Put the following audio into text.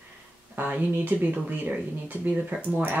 You need to be the leader. You need to be the more